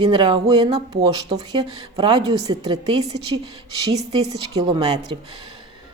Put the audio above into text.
Він реагує на поштовхи в радіусі 3000-6000 кілометрів.